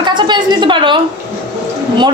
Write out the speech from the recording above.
কাঁচা পেঁয়াজ নিতে পারো।